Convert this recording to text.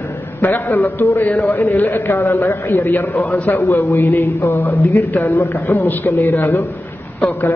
Dhagaxda la tuurayana waa inay la ekaadaan dhagax yaryar oo aan saa u waaweyneyn, oo digirtan marka xumuska la yidhaahdo oo kale.